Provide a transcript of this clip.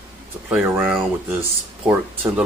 To play around with this pork tenderloin.